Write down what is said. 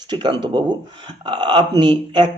শ্রীকান্তবাবু, আপনি এক